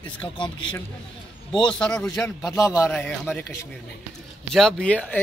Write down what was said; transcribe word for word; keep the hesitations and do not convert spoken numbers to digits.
इसका कंपटीशन बहुत सारा रुझान बदलाव आ रहा है हमारे कश्मीर में। जब ये।